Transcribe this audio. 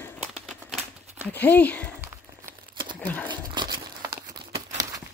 Okay. I got.